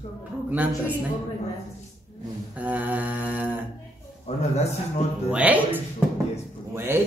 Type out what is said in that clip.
Prognathous, ne? Oh no, that's not the Wait. Yes, wait.